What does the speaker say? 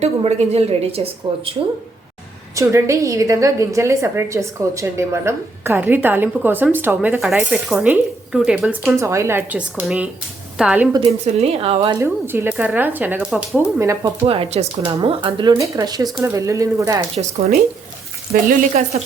గుమ్మడి గింజలు రెడీ చేసుకోవచ్చు. చూడండి, ఈ విధంగా గింజల్ని సెపరేట్ చేసుకోవచ్చండి మనం. కర్రీ తాలింపు కోసం స్టవ్ మీద కడాయి పెట్టుకొని 2 tablespoons oil add చేసుకొని తాలింపు దినుసుల్ని ఆవాలు, జీలకర్ర, శనగపప్పు, మినపప్పు యాడ్ చేసుకున్నాము. అందులోనే క్రష్ చేసుకున్న వెల్లుల్లిని కూడా యాడ్ చేసుకొని వెల్లుల్లి కాస్త